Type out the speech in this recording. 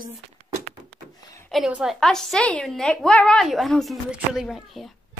And it was like, I see you, Nick, where are you? And I was literally right here.